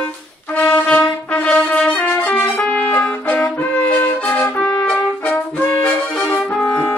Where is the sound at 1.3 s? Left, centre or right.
Centre.